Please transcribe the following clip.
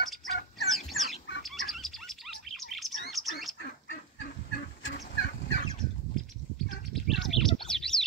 (no speech)